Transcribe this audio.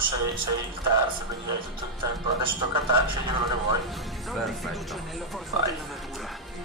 Sei il terzo, quindi hai tutto il tempo. Adesso tocca a te, scegli quello che vuoi. Perfetto. Vai.